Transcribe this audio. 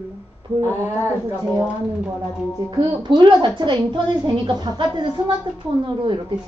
보일러 바깥에서 그러니까 뭐 제어하는 거라든지 그 보일러 자체가 인터넷이 되니까 바깥에서 스마트폰으로 이렇게.